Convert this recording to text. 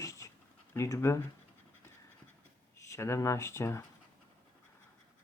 Liczby 17.